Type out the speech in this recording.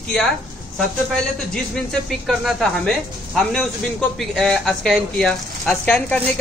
किया। सबसे पहले तो जिस बिन से पिक करना था हमें, हमने उस बिन को स्कैन किया। स्कैन करने के